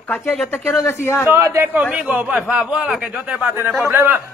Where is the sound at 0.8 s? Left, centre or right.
Left.